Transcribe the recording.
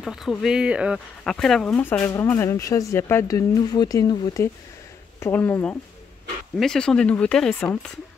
On peut retrouver, après là vraiment ça reste vraiment la même chose, il n'y a pas de nouveauté pour le moment. Mais ce sont des nouveautés récentes.